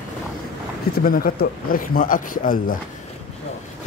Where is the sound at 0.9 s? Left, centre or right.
Left.